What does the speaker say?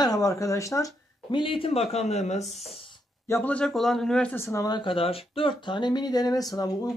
Merhaba arkadaşlar. Milli Eğitim Bakanlığımız yapılacak olan üniversite sınavına kadar 4 tane mini deneme sınavı.